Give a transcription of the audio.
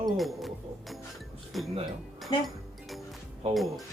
수도 있나요? 네. 파워.